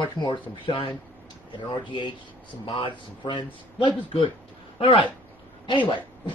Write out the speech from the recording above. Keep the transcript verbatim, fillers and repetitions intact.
Much more, some shine, and an R G H, some mods, some friends. Life is good. All right. Anyway.